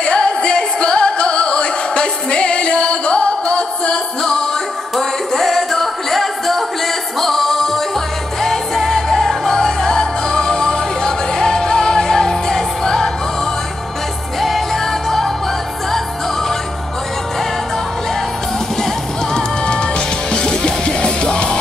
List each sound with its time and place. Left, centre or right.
0.0 s music: left
14.4 s music: centre
19.3 s music: left